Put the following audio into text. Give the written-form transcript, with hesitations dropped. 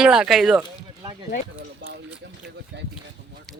ભૂંગળા ખાઈ દો.